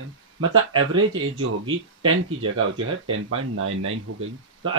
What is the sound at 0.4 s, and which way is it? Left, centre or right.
Speech, right.